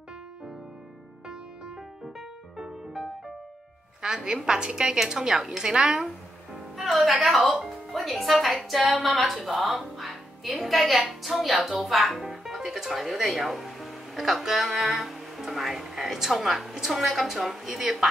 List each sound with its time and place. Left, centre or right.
2.1 s music: centre
4.0 s a woman's voice: right
6.8 s a woman's voice: centre